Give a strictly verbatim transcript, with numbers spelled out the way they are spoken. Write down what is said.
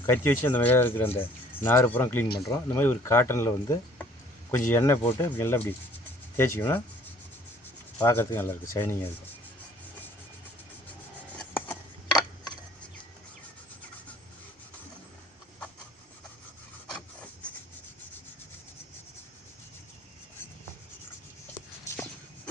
கத்தி வச்சு அந்த மேலே இருக்கிற அந்த நார் பூரா க்ளீன் பண்ணுறோம். இந்த மாதிரி ஒரு காட்டனில் வந்து கொஞ்சம் எண்ணெய் போட்டு அப்படி நல்லா அப்படி தேய்ச்சிக்கணும்னா பார்க்கறதுக்கு நல்லாயிருக்கும், ஷைனிங்காக இருக்கும்.